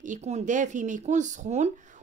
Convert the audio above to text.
يكون دافي ما يكون سخون.